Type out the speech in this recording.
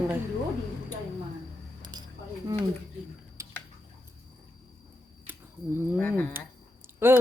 เลย อยู่ดีที่เจ้ายังมา อืม มาหา เออ